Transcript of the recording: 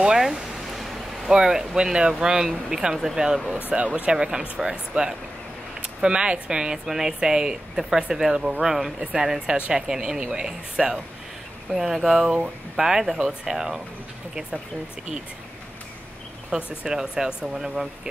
Or when the room becomes available, so whichever comes first. But from my experience, when they say the first available room, it's not until check-in anyway. So we're gonna go by the hotel and get something to eat closer to the hotel, so when the room